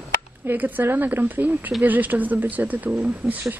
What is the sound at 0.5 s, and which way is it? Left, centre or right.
Speech, right.